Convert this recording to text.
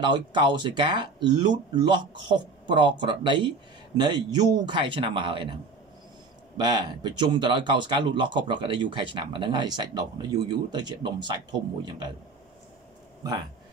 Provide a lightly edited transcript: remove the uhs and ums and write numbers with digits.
ដោយកោសិកាលូតលាស់ខុសប្រក្រតីនៅយូរខែឆ្នាំមកហើយហ្នឹង។ បាទ ប្រជុំទៅដោយកោសិកាលូតលាស់ខុសប្រក្រតីយូរខែឆ្នាំ អាហ្នឹងហើយសាច់ដុះយូរយូរទៅជាដុំសាច់ធំមួយចឹងទៅ។ បាទ។